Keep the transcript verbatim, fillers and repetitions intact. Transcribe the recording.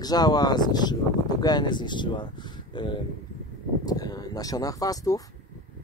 Zagrzała, zniszczyła patogeny, zniszczyła nasiona chwastów.